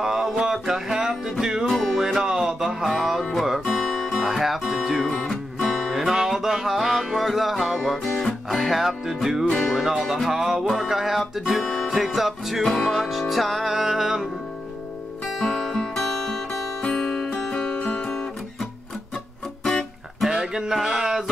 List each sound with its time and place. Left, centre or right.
0.0 s music: centre
1.7 s music: centre
5.1 s music: centre
5.6 s music: centre
15.4 s guitar: centre
16.8 s music: left
17.8 s guitar: left
19.6 s music: centre
20.2 s music: centre